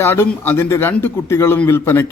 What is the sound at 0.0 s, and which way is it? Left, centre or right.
A man's voice, centre.